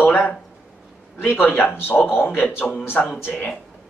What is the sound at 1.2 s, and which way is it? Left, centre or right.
A man's voice, left.